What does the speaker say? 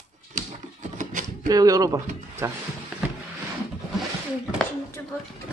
그래, 여기 열어봐. 자. 진짜 맛있다.